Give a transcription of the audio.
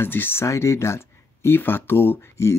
Has decided that if at all he